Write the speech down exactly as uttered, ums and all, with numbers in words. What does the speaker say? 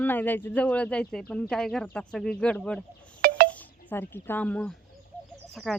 नाही जायचं, जवळ जायचंय, पण काय करता, सगळी गडबड, सारखी कामं सकाळ.